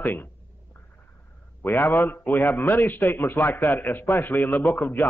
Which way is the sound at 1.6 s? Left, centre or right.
Left.